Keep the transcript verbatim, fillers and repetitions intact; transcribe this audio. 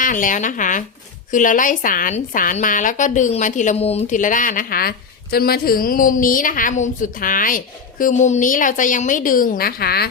านแล้วนะคะ คือเราไล่สารสารมาแล้วก็ดึงมาทีละมุมทีละด้านนะคะ จนมาถึงมุมนี้นะคะ มุมสุดท้าย คือมุมนี้เราจะยังไม่ดึงนะคะ